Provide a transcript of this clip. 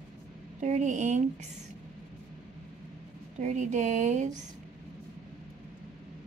30 inks, 30 days.